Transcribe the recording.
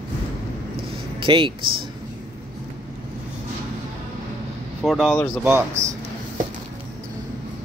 Cakes. $4 a box.